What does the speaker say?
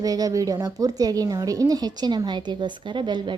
ಬೇಗ ವಿಡಿಯೋನ ಪೂರ್ತಿಯಾಗಿ ನೋಡಿ. ಇನ್ನು ಹೆಚ್ಚಿನ ಮಾಹಿತಿಗೋಸ್ಕರ ಬೆಲ್.